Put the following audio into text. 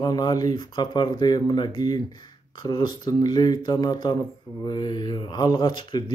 Алиев Капар деген мына кийин кыргыздын Левитаны атанып, алгачкы.